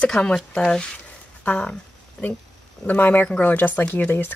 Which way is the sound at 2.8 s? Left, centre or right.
Left.